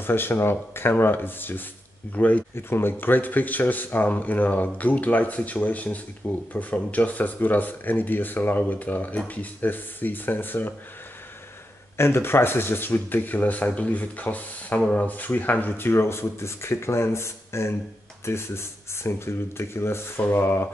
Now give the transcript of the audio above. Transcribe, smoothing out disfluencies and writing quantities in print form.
Professional camera is just great. It will make great pictures in a good light situations. It will perform just as good as any DSLR with a APS-C sensor. And the price is just ridiculous. I believe it costs somewhere around 300 euros with this kit lens, and this is simply ridiculous for a